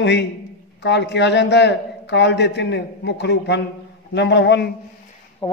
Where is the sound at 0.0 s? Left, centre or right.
Left.